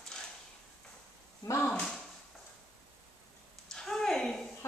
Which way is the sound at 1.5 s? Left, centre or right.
Left.